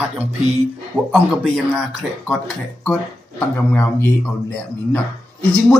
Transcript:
Yong phi, wa ong ka bei ya nga khreh kot, khreh kot, tang kam nga ym ye o leh minot. I jingmut.